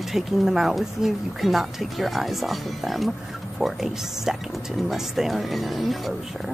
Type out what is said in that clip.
Taking them out with you, you cannot take your eyes off of them for a second unless they are in an enclosure.